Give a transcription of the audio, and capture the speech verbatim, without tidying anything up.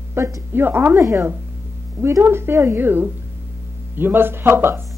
But you're on the hill. We don't fear you. You must help us.